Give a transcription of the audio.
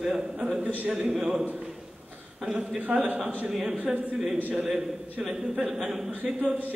אבל קשה לי מאוד. אני מבטיחה לך שנהיה עם חפצי ועם שלו, שנטפל בהם הכי טוב.